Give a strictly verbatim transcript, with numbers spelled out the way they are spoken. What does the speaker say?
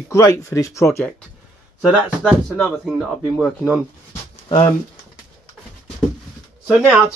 Great for this project. So that's that's another thing that I've been working on. Um, so now.